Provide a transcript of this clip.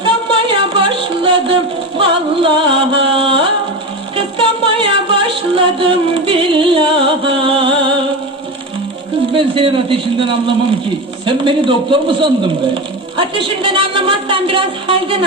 Kıskanmaya başladım vallaha. Kıskanmaya başladım billaha. Kız ben senin ateşinden anlamam ki. Sen beni doktor mu sandın be? Ateşimden anlamazsan biraz halden.